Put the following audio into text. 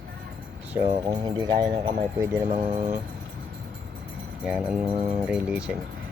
So, kung hindi kaya ng kamay, pwede namang yan ang release niya.